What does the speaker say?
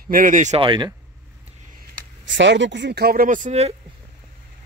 Neredeyse aynı. SAR 9'un kavramasını